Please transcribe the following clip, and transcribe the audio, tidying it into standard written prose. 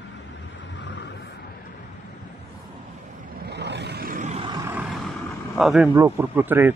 Avem blocuri cu 3.